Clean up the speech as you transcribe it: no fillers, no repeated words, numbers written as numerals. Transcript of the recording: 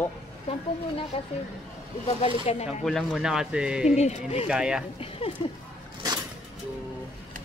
10 muna kasi ibabalikan na lang. 10 lang muna kasi hindi kaya. 2.